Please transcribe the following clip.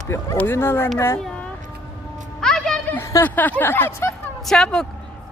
Bir oyun alanı. Ay geldi. Çabuk.